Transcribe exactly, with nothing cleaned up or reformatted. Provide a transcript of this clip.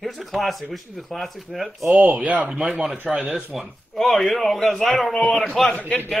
Here's a classic. We should do the classic next. Oh, yeah, we might want to try this one. Oh, you know, because I don't know what a classic Kit Kat.